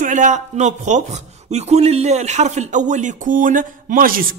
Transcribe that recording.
على nom propre، ويكون الحرف الأول يكون majuscule.